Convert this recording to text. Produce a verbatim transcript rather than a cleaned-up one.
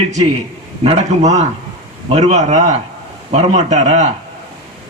நிகழ்ச்சி நடக்குமா, வருவாரா, வரமாட்டாரா?